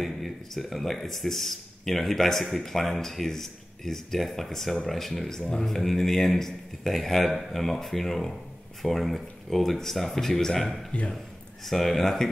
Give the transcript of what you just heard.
It's this, you know, he basically planned his death like a celebration of his life. And in the end, they had a mock funeral for him with all the stuff which he was at. Yeah. So, and I think